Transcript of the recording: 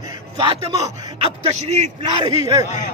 फातिमा अब तशरीफ ला रही है।